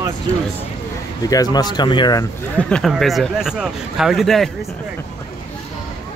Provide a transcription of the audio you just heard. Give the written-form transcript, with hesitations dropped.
Juice. You guys must come here and visit. Bless up. Have a good day. Respect.